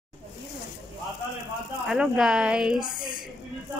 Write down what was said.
Hello guys.